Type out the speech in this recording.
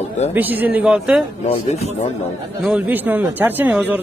556 05 00. 05 00. Charchamang, bozor.